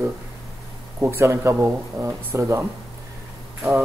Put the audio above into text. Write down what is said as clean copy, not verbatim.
коаксиален кабел среда.